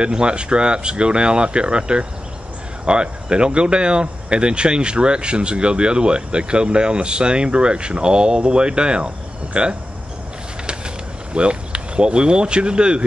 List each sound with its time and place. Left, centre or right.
0.0 s speech: right
11.3 s speech: right